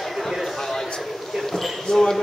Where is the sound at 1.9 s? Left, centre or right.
Centre.